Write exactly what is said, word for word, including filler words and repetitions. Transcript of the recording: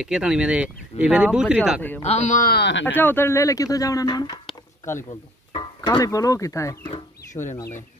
केतानी वेंदे ए वेंदे बूचरी तक। अमान। अच्छा उधर ले ले किथों जावना ना? काली पोल तो। काली पोल ओ किथा है? शोरे नाले।